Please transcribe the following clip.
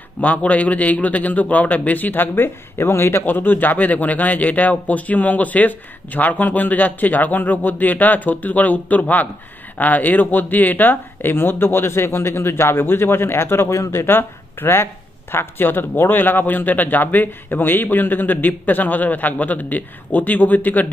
বাঁকুড়া, এইগুলোতে কিন্তু প্রভাবটা বেশি থাকবে। এবং এইটা কতদূর যাবে দেখুন, এখানে এটা পশ্চিমবঙ্গ শেষ, ঝাড়খণ্ড পর্যন্ত যাচ্ছে, ঝাড়খণ্ডের উপর দিয়ে এটা ছত্তিশগড়ের উত্তর ভাগ, এর উপর দিয়ে এটা এই মধ্যপ্রদেশে এখান থেকে কিন্তু যাবে। বুঝতে পারছেন, এতটা পর্যন্ত এটা ট্র্যাক থাকছে, অর্থাৎ বড় এলাকা পর্যন্ত এটা যাবে এবং এই পর্যন্ত কিন্তু ডিপ্রেশন হিসাবে থাকবে, অর্থাৎ অতি গভীর থেকে।